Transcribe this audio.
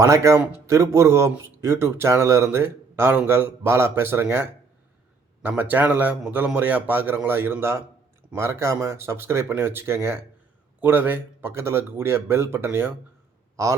வணக்கம். Tiruppur Holmes YouTube சேனலிருந்து நான் உங்கள் பாலா பேசுகிறேங்க. நம்ம சேனலை முதல் முறையாக பார்க்குறவங்களா இருந்தால் மறக்காமல் சப்ஸ்கிரைப் பண்ணி வச்சுக்கோங்க. கூடவே பக்கத்தில் இருக்கக்கூடிய பெல் பட்டனையும் ஆல்.